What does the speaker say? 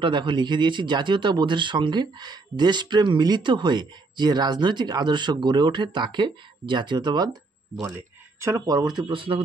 দেখো লিখে দিয়েছি, জাতীয়তাবোধের সঙ্গে দেশপ্রেম মিলিত হয়ে যে রাজনৈতিক আদর্শ গড়ে ওঠে তাকে জাতীয়তাবাদ বলে। চলো পরবর্তী প্রশ্ন দেখো।